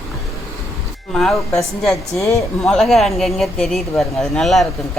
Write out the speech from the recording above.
மாவு பிசைஞ்சாச்சு. மிளகா அங்கங்கே தெரியுது பாருங்கள், அது நல்லாயிருக்கும்.